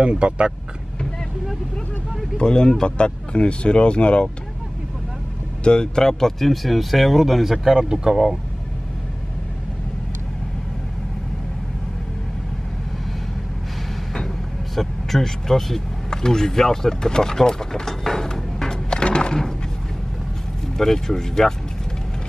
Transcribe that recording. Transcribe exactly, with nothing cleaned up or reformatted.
Батак. Пълен батак, несериозна работа. Да трябва да платим седемдесет евро да ни закарат до Кавала. Се чуй, що си оживял след катастрофата. Добре, че оживяхме.